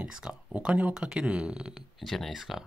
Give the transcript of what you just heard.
ですか。お金をかけるじゃないですか。